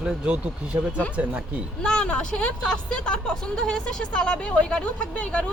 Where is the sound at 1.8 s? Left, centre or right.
Centre.